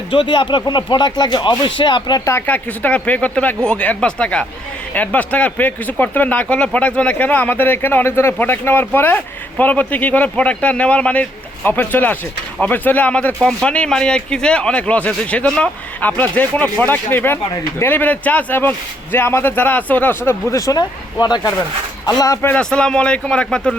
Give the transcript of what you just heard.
যদি আপনার কোনো প্রোডাক্ট লাগে, অবশ্যই আপনার টাকা কিছু টাকা পে করতে হবে, অ্যাডভান্স টাকা পে কিছু করতে হবে। না করলে প্রোডাক্ট দেবে না। কেন? আমাদের এখানে অনেক ধরনের প্রোডাক্ট নেওয়ার পরে পরবর্তী কী করে প্রোডাক্টটা নেওয়ার মানে অফিস চলে আসে। অফিস চলে আমাদের কোম্পানি মানে কি যে অনেক লস হয়েছে। সেই জন্য আপনারা যে কোনো প্রোডাক্ট নেবেন, ডেলিভারি চার্জ এবং যে আমাদের যারা আছে ওরা সাথে বুঝে শুনে অর্ডার করবেন। আল্লাহ হাফেজ, আসসালামু আলাইকুম রহমতুল্লাহ।